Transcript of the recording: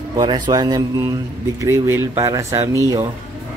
Forest 1 degree wheel para sa Mio.